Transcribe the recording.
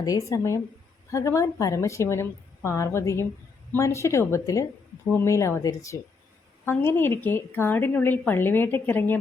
അതേസമയം ഭഗവാൻ പരമശിവനും പാർവതിയും മനുഷ്യരൂപത്തിൽ ഭൂമിയിൽ അവതരിച്ചു. അങ്ങനെയിരിക്കെ കാടിനുള്ളിൽ പള്ളിവേട്ടയ്ക്കിറങ്ങിയ.